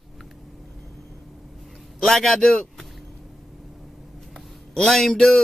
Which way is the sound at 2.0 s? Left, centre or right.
Centre.